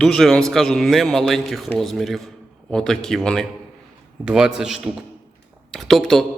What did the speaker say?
Дуже, я вам скажу, не маленьких розмірів. Отакі вони. 20 штук. Тобто.